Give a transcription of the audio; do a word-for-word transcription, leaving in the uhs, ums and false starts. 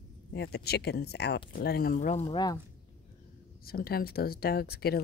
We have the chickens out, letting them roam around. Sometimes those dogs get a